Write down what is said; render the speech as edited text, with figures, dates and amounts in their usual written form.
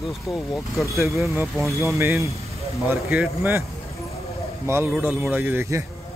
दोस्तों वॉक करते हुए मैं पहुंच गया हूँ मेन मार्केट में, माल रोड अल्मोड़ा की। देखिए।